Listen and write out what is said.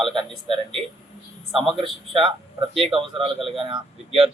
వాళ్ళకి అందిస్తారండి. సమగ్ర శిక్ష ప్రత్యేక అవసరాలు కలిగిన విద్యార్థులు.